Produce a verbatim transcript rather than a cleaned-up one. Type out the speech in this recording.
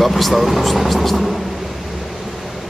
Представят лично естествено.